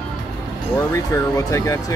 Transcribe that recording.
Or a retrigger, we'll take that too.